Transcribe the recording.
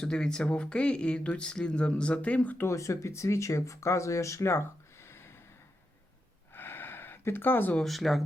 Дивіться, вовки і йдуть слідом за тим, хто ось підсвічує, вказує шлях. Підказував шлях.